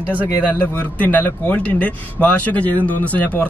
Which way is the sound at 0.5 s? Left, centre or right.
Left.